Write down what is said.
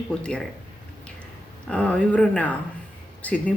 ಕೂತಿದ್ದಾರೆ. ಇವರನ್ನ ಸಿಡ್ನಿ.